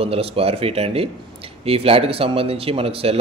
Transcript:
వందల square feet అండి. ఈ ఫ్లాట్కి సంబంధించి మనకు సెల్.